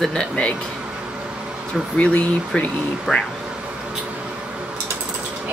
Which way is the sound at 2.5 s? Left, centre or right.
Left.